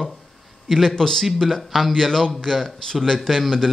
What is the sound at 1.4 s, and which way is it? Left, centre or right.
Speech, centre.